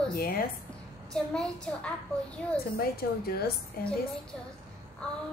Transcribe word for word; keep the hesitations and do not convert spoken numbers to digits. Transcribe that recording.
Yes. Tomato apple juice. Tomato juice and this. Tomatoes.